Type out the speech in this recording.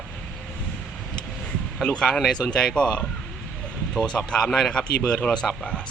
ถ้าลูกค้าท่านไหนสนใจก็ โทรสอบถามได้นะครับ ที่เบอร์โทรศัพท์